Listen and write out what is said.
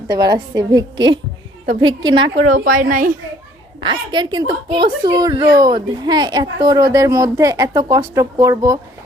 বাড়াচ্ছি ভিক্কি, তো ভিক্কি না করে উপায় নাই। আজকের কিন্তু প্রচুর রোদ, হ্যাঁ এত রোদের মধ্যে এত কষ্ট করব।